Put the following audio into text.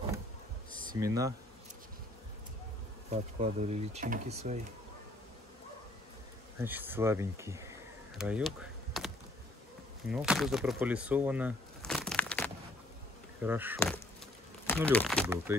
Семена подкладывали личинки свои. Значит, слабенький раек. Но все запрополисовано хорошо. Ну, легкий был. То